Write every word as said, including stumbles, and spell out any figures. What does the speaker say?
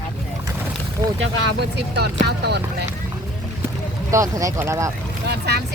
โอ้เจ้าก็เอาเบิดสิบตอนเช้าตอนเลย ตอนเท่าไรก่อนแล้วแบบ ตอนสาม